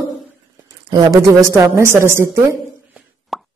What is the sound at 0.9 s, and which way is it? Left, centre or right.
A woman's voice, right.